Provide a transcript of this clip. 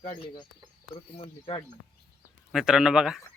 काढली का? ऋतू म्हणली काढली. मित्रांनो, बघा.